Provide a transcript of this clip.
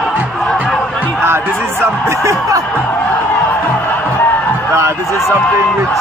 This is something. This is something which.